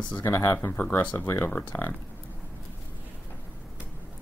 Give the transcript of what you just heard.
This is going to happen progressively over time.